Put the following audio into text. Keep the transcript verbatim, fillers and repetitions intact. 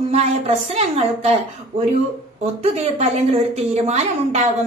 പ്രശ്നങ്ങൾക്ക് ഒരു ഒത്തുതീർപ്പ് അല്ലെങ്കിൽ ഒരു തീരുമാനമുണ്ടാകും.